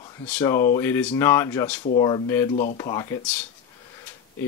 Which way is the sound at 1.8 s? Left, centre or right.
Centre.